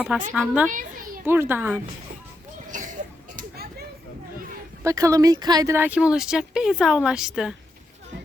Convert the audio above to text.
Alparslan da buradan. Bakalım ilk kaydırağa kim ulaşacak? Beyza ulaştı.